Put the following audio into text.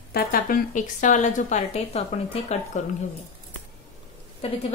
तर आता आपण एक्स्ट्रावाला जो पार्ट आहे तो आपण इथे कट करून घेऊया. तर इथे.